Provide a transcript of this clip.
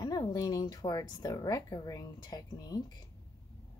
Kind of leaning towards the Rec-A-Ring technique.